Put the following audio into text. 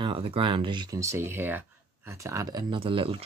Out of the ground, as you can see here. I had to add another little